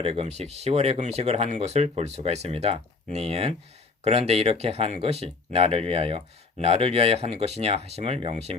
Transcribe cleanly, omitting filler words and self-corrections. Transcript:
금식, 10월의 금식을 하는 것을 볼 수가 있습니다. 니은. 그런데 이렇게 한 것이 나를 위하여 한 것이냐 하심을 명심.